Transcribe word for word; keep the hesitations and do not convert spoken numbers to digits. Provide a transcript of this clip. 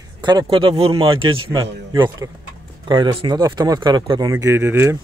Korobkada vurma, gecikmə Yox, yox. Yoxdur. Qaydasındadır. Avtomat korobkada, onu qeyd edim.